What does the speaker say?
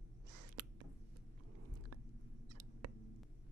Sleep. It's okay.